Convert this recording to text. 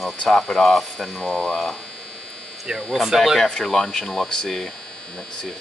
We'll top it off, then we'll come back after lunch and look, see if